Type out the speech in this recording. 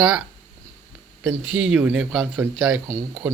เป็นที่อยู่ในความสนใจของคน